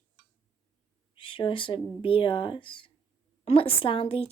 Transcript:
Şurası biraz. Ama ıslandığı için.